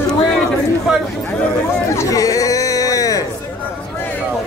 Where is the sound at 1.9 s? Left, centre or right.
Left.